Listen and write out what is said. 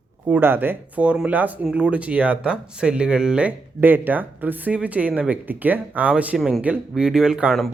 കൂടാതെ formulas include ചെയ്യാത്ത സെല്ലുകളിലെ data receive ചെയ്യുന്ന വ്യക്തിക്ക് ആവശ്യമെങ്കിൽ വീഡിയോയിൽ കാണും.